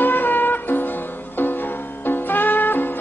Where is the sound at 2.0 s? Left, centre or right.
Left.